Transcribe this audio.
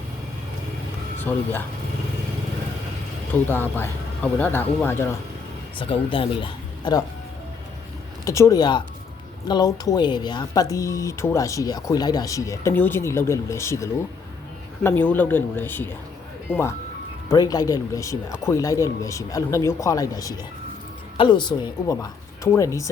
Sorry ဗျာထိုးသားပိုင်းဟုတ်ပြီနော်ဒါဥပမာကျွန်တော်စကားဦးတန်းပေးတာ။အဲ့တော့တချို့တွေကနှစ်လုံးထိုးရင်ဗျာပတ်သီးထိုးတာရှိတယ်အခွေလိုက်တာရှိတယ်တမျိုးချင်းစီလုပ်တဲ့လူလည်းရှိသလိုနှစ်မျိုးလုပ်တဲ့လူလည်းရှိတယ်ဥပမာ break လိုက်တဲ့လူလည်းရှိမယ်အခွေလိုက်တဲ့လူလည်းရှိမယ်အဲ့လိုနှစ်မျိုးခွလိုက်တာရှိတယ်အဲ့လိုဆိုရင်ဥပမာထိုးတဲ့နည်း။